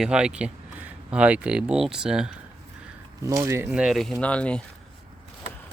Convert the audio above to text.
Гайки, гайка і болт — це нові, не оригінальні.